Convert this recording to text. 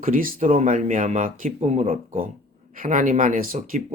그리스도로 말미암아 기쁨을 얻고 하나님 안에서.